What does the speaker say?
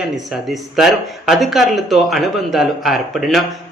సాధిస్తారు. అధికారులతో అనుబంధాలు ఏర్పడిన.